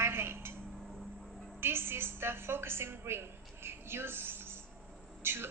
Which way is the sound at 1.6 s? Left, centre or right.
Right.